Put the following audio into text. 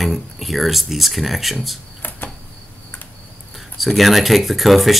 Here is these connections. So again, I take the coefficient.